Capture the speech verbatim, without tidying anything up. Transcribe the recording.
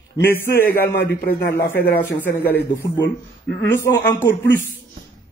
Mais ceux également du président de la Fédération sénégalaise de football le sont encore plus.